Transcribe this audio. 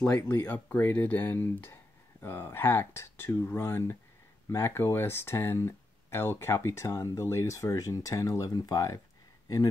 Slightly upgraded and hacked to run Mac OS 10 El Capitan, the latest version 10.11.5, in